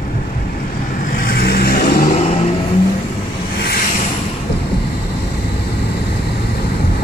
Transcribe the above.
(no speech)